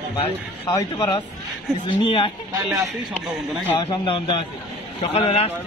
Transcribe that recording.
ভাই খাওয়াইতে পারস কিছু নিয়ে আয়। তাহলে আসি সন্ধ্যা বন্ধ নাকি? হ্যাঁ, সন্ধ্যা সন্ধ্যা আছে, সকালে।